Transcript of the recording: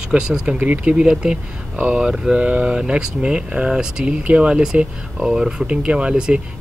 Questions concrete के भी रहते हैं और नेक्स्ट में स्टील के हवाले से और फुटिंग के हवाले से।